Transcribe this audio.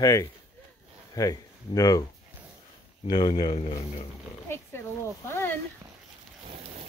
Hey, hey, no. No, no, no, no, no. Makes it a little fun.